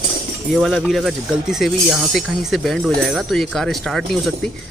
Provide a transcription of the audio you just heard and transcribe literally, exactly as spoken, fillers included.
ये वाला व्हील अगर गलती से भी यहाँ से कहीं से बैंड हो जाएगा तो ये कार स्टार्ट नहीं हो सकती।